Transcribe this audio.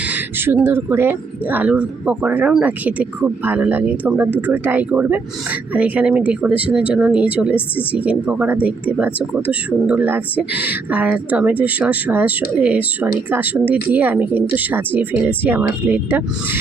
সুন্দর করে আলুর পকোড়াটাও না খেতে খুব ভালো লাগে, তোমরা দুটো ট্রাই করবে। আর এখানে আমি ডেকোরেশনের জন্য নিয়ে চলে এসেছি চিকেন পকোড়া, দেখতে পাচ্ছ কত সুন্দর লাগছে। আর tomato sauce, soya, sorry, kasundi দিয়ে আমি কিন্তু সাজিয়ে ফেলেছি আমার প্লেটটা।